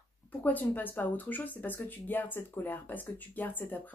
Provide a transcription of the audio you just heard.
Pourquoi tu ne passes pas à autre chose? C'est parce que tu gardes cette colère, parce que tu gardes cette appréhension.